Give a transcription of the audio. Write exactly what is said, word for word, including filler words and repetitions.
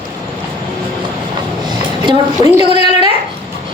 আচ্ছা, আমার ফড়িংটা কোথায় গেল রে?